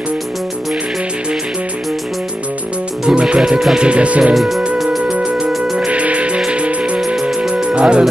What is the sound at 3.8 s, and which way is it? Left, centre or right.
Speech, right.